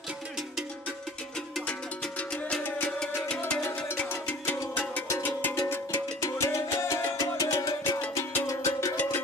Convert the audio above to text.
(no speech)